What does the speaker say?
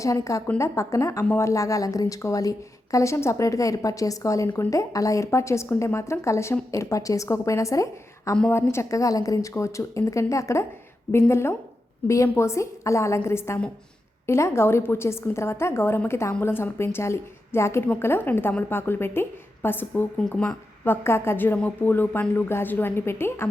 కలశానికి కాకుండా పక్కన అమ్మవారిలాగా అలంకరించుకోవాలి. కలశం సపరేట్గా ఏర్పాటు చేసుకోవాలి అనుకుంటే అలా ఏర్పాటు చేసుకుంటే మాత్రం కలశం ఏర్పాటు చేసుకోకపోయినా సరే అమ్మవారిని చక్కగా అలంకరించుకోవచ్చు. ఎందుకంటే అక్కడ బిందెల్లో బియ్యం పోసి అలా అలంకరిస్తాము. ఇలా గౌరీ పూజ చేసుకున్న తర్వాత గౌరమ్మకి తాంబూలం సమర్పించాలి. జాకెట్ ముక్కలో 2 తమలపాకులు పెట్టి పసుపు, కుంకుమ, వక్క, ఖర్జూరము, పూలు, పండ్లు, గాజులు అన్నీ పెట్టి.